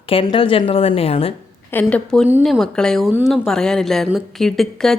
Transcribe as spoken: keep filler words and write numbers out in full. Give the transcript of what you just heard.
Kendall Jenner തന്നെയാണ്. എന്റെ പൊന്നു മക്കളെ, ഒന്നും പറയാനില്ലായിരുന്നു. കിടുക്ക.